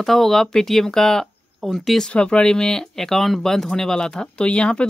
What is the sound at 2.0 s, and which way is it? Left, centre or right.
Speech, centre.